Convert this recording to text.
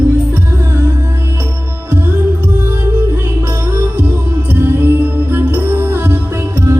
สายเอิ้นขวัญให้มาโฮมใจ พัดลากไปไกล